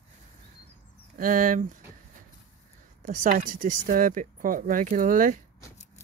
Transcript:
They say to disturb it quite regularly.